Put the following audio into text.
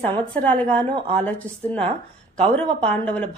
సంవత్సరాలుగానో ఆలోచిస్తున్న కౌరవ పాండవుల.